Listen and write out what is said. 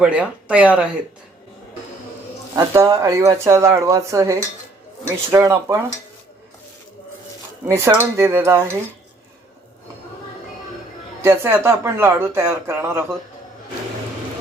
वड्या तयार आहेत. आता अळीवाच्या लाडवाचं हे मिश्रण आपण मिसळून दिलेलं आहे. त्याचे आता आपण लाडू तयार करणार आहोत.